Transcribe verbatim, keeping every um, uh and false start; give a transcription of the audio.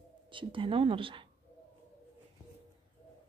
نشد هنا ونرجع.